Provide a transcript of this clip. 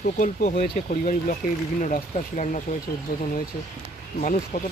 প্রকল্প হয়েছে খড়িবাড়ি ব্লকে, বিভিন্ন রাস্তা শিলান্যাস হয়েছে, উদ্বোধন হয়েছে, মানুষ কতটা